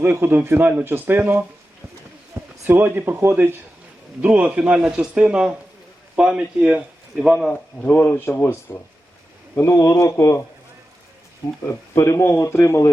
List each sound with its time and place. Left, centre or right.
0.0 s speech: right
2.6 s speech: right
4.2 s speech: centre
7.3 s speech: centre
8.1 s speech: left
11.9 s speech: left